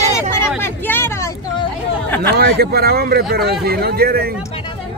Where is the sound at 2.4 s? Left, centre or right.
Right.